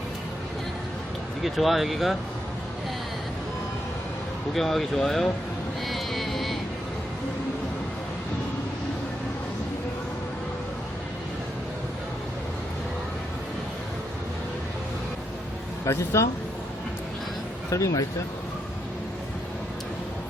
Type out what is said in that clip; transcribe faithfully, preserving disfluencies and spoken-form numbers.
이게 좋아, 여기가? 네. 구경하기 좋아요? 네. 맛있어? 설빙 맛있어?